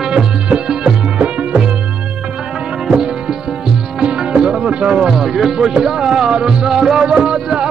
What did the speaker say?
سگریٹ بشار و ناروا.